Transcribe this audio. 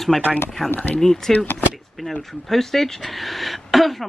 My bank account that I need to, but it's been owed from postage from